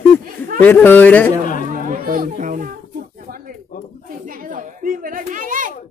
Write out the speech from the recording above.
Hết hơi đấy. Mình quay lên cao đi.